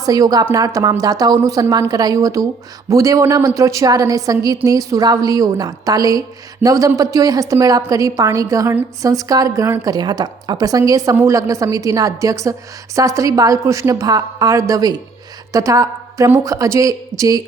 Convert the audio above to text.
સહયોગ આપનાર તમામ દાતાઓનું સન્માન કરાયું હતું. ભૂદેવોના મંત્રોચ્ચાર અને સંગીતની સુરાવલીઓના તાલે નવદંપતીઓએ હસ્તમેળાપ કરી પાણી ગ્રહણ સંસ્કાર ગ્રહણ કર્યા હતા. આ પ્રસંગે સમૂહ લગ્ન સમિતિના અધ્યક્ષ શાસ્ત્રી બાલકૃષ્ણ આર દવે તથા પ્રમુખ અજય જે.